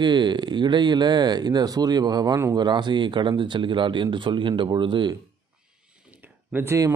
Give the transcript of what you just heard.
இடையில இந்த சூரிய பகவான் உங்கள் ராசியை கடந்து செல்கிறார் என்று சொல்கின்ற பொழுது நிச்சயமாக.